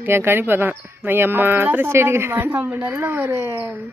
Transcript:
என் கணிப்பை தான் நான் என் மாத்திரம் செடி. நம்ம நல்ல ஒரு.